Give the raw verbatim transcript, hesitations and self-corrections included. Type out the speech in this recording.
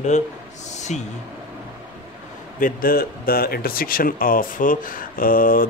C with the, the intersection of uh,